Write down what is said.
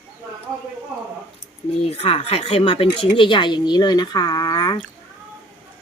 นี่ค่ะ ไข่เค็มมาเป็นชิ้นใหญ่ ๆ อย่างนี้เลยนะคะ